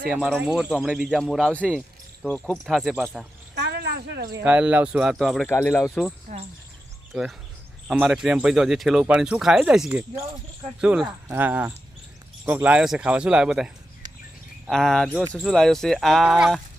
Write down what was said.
છે અમારો મોર. તો હમણાં બીજા મોર આવશે તો ખૂબ થશે પાછા. કાલે લાવશો રવિ. કાલે લાવશું. હા, તો આપણે કાલે લાવશું. તો અમારે પ્રેમ ભાઈ તો હજી ઠેલો ઉપાડીને શું ખાય જાય છે કે શું? હા, કોક લાવ્યો છે ખાવા. શું લાવ્યો બધા? આ જો, શું શું લાવ્યો છે આ?